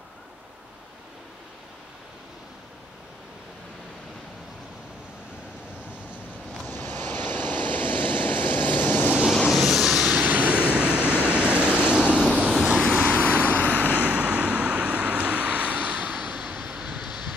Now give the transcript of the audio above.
(no speech)